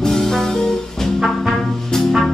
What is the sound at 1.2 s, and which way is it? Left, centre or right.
Music, centre.